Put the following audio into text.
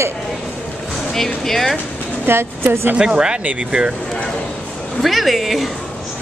Navy Pier. That doesn't help. I think we're at Navy Pier. Really?